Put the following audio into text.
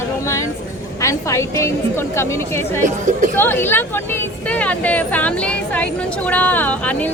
Romance and fightings, కొన్ని communication. So ఇలా కొన్ని ఇస్తే అంటే ఫ్యామిలీ సైడ్ నుంచి కూడా అనిల్.